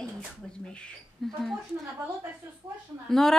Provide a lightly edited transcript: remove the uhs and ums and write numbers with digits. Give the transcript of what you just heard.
Их возьмешь. Покошено, на болото все скошено. Но.